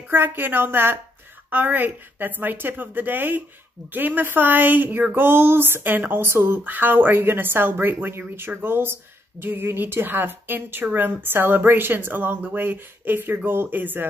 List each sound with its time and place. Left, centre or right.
0.1 s a woman's voice: right